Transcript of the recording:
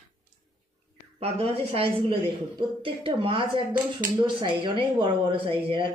পাবদা মাছের সাইজগুলো দেখুন, প্রত্যেকটা মাছ একদম সুন্দর সাইজ, অনেক বড় বড় সাইজের। আর